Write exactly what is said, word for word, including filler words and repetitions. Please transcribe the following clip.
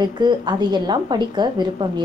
அதையெல்லாம் படிக்க விருப்பம்.